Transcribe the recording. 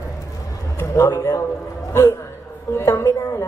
เอาอีกแล้ว นี่มึงจำไม่ได้เหรอ